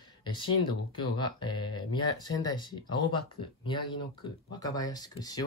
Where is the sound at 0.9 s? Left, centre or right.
Centre.